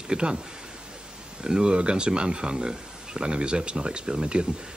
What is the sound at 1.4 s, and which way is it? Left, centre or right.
Speech, right.